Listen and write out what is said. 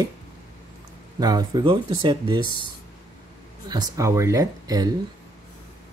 Now, if we're going to set this as our length L,